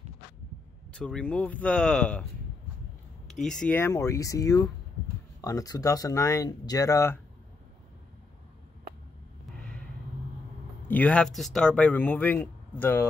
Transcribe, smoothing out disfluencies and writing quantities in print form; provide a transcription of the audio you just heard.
To remove the ECM or ECU on a 2009 Jetta, you have to start by removing the